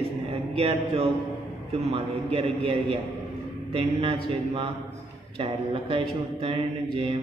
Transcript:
11 ચોક 44, 11 11 ગયા, 3ના છેદમાં 4 લખાઈશું 3 જેમ.